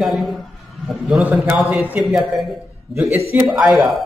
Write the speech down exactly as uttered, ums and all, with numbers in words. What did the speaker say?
निकालेंगे, मतलब दोनों संख्याओं से H C F ज्ञात करेंगे। जो H C F आएगा।